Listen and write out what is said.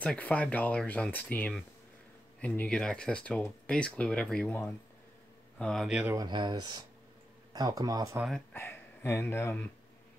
It's like $5 on Steam, and you get access to basically whatever you want. The other one has Alcamoth on it, and